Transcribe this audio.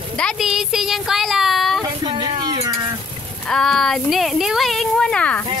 Daddy, 新年快乐！ Happy New Year! 你会英文啊？